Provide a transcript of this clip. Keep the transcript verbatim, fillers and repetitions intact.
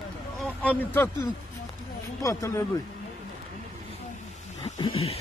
Am intrat în spatele lui.